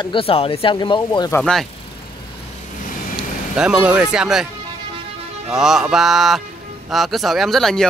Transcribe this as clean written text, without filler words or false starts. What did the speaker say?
Cơ sở để xem cái mẫu bộ sản phẩm này. Đấy, mọi người có thể xem đây. Đó, và cơ sở em rất là nhiều.